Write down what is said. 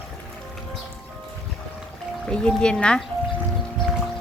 ใจเย็นๆนะ